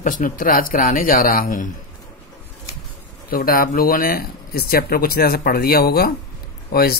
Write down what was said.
प्रश्न उत्तर आज कराने जा रहा हूँ। तो बेटा आप लोगों ने इस चैप्टर को अच्छी तरह से पढ़ लिया होगा और इस।